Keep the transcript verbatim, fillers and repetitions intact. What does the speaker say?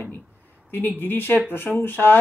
তিনি গিরিশের প্রশংসায়।